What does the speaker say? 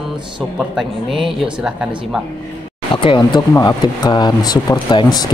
Super Thanks ini. Yuk silahkan disimak. Oke, untuk mengaktifkan Super Thanks,